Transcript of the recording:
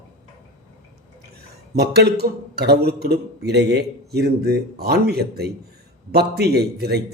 மக்களுக்கும் கடவுளுக்கும் இடையே இருந்து ஆன்மீகத்தை, பக்தியை விதைத்து.